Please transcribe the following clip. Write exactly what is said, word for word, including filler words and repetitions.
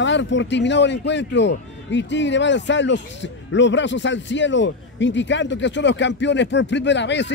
A dar por terminado el encuentro y Tigre va a alzar los, los brazos al cielo, indicando que son los campeones por primera vez.